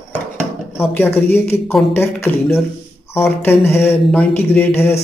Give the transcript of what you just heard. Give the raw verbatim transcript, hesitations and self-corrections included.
आप क्या करिए कि contact cleaner are ten है, नाइन्टी ग्रेड है।